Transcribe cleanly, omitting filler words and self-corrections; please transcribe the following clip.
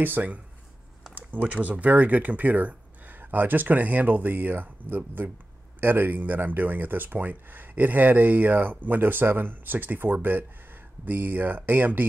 Which was a very good computer. Just couldn't handle the editing that I'm doing at this point. It had a Windows 7 64-bit, the AMD.